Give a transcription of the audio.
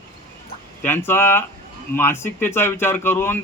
त्यांचा मानसिकतेचा विचार करून.